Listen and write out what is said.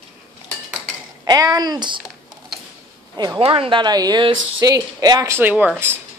And a horn that I use. See, it actually works.